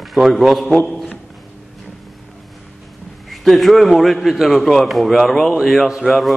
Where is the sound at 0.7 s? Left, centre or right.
Left.